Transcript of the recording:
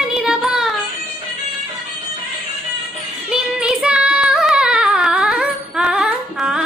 ని ద ప ని ని సా.